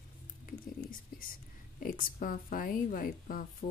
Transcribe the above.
Okay, there is space. X power 5, y power 4.